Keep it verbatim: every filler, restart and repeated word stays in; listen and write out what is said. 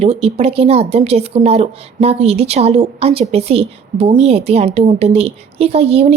ఇప్పటికైనా అర్థం చేసుకున్నారు, నాకు ఇది చాలు అని చెప్పేసి భూమి అయితే అంటూ ఉంటుంది. ఇక ఈవినింగ్.